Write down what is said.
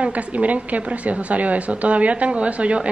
Y miren qué precioso salió eso. Todavía tengo eso yo.